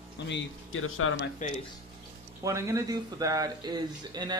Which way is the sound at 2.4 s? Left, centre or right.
Centre.